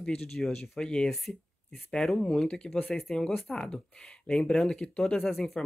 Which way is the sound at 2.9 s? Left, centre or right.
Centre.